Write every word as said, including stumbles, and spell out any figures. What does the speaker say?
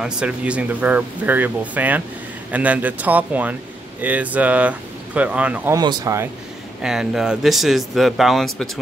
Instead of using the var- variable fan. And then the top one is uh, put on almost high, and uh, this is the balance between.